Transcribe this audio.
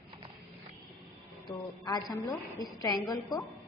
तो आज हम लोग इस ट्रायंगल को